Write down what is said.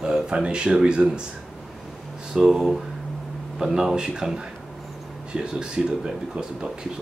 Financial reasons. So, but now she can't. She has to see the vet because the dog keeps